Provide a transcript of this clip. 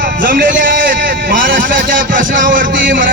जमलेले आहेत. महाराष्ट्राच्या प्रश्नावरती.